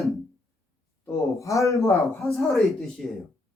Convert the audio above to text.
또 활과 화살의 뜻이에요.